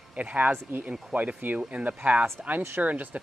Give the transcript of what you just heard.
It has eaten quite a few in the past. I'm sure in just a